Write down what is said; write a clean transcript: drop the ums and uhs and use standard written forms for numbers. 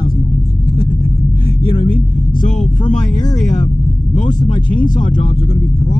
You know what I mean? So for my area, most of my chainsaw jobs are going to be